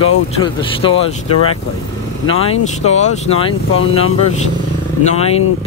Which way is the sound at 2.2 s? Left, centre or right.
Centre.